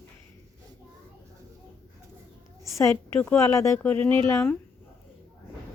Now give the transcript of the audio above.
সাইডটুকু আলাদা করে নিলাম।